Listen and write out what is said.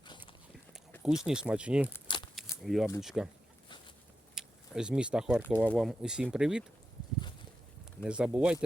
Вкусні, смачні яблучка. З міста Харкова вам усім привіт. Не забувайте.